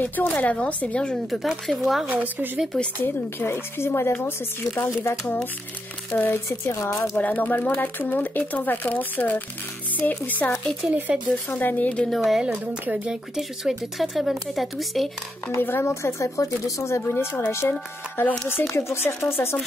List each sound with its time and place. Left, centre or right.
0.0 s speech: left
1.3 s speech: centre
2.0 s speech: right
3.0 s speech: left
6.1 s speech: left
6.7 s speech: left
7.2 s speech: left
10.9 s speech: right
11.5 s speech: left
12.0 s speech: centre
15.6 s speech: left
17.1 s speech: left